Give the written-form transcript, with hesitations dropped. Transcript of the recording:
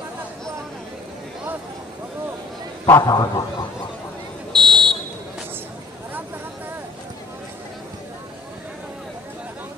5 number.